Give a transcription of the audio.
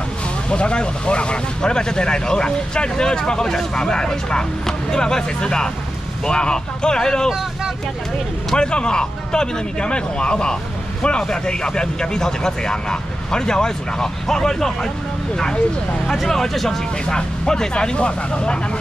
无头家50块啦，我礼拜再提来就好啦。这个100块要食100，要来无100，100块谁知道？无啊吼，好来彼落，我咧讲吼，倒面的物件莫看好无？我后壁提后壁物件比头前较济项啦。好，你听我意思啦吼。好，我咧讲，来，啊，这摆我这相信提啥？我提啥？恁看啥就好。